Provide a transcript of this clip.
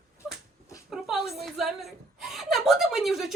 Пропали мої заміри. Не буде мені вже.